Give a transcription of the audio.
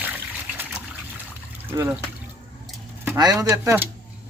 বুঝলো? এর মধ্যে একটা।